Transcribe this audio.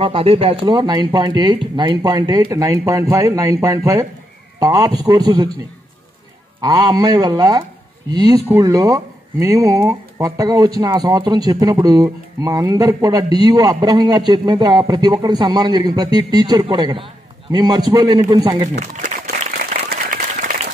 తర్వాత అదే బ్యాచ్లో 9.8, 9.8, 9.5, 9.5 టాప్ స్కోర్స్ వచ్చినాయి. ఆ అమ్మాయి వల్ల ఈ స్కూల్లో మేము కొత్తగా వచ్చిన ఆ సంవత్సరం చెప్పినప్పుడు మా అందరికి కూడా DO Abraham గారి చేతి మీద ప్రతి ఒక్కరికి సన్మానం జరిగింది. ప్రతి టీచర్ కూడా ఇక్కడ మేము మర్చిపోలేనటువంటి సంఘటన.